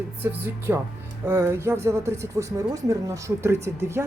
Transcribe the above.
Це взуття. Я взяла 38 розмір, ношу 39.